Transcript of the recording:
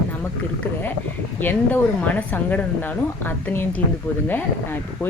நமக்கு இருக்கிற எந்த ஒரு மன சங்கடம் இருந்தாலும் அத்தனையும் தீர்ந்து போகுதுங்க. நான் இப்போ.